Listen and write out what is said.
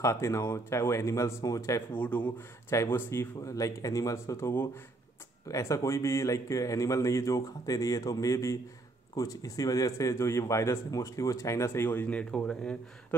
खाते ना हो, चाहे वो एनिमल्स हो, चाहे फूड हो, चाहे वो सी लाइक एनिमल्स हो, तो वो ऐसा कोई भी लाइक एनिमल नहीं है जो खाते नहीं है। तो मे बी कुछ इसी वजह से जो ये वायरस है मोस्टली वो चाइना से ही ओरिजिनेट हो रहे हैं। तो।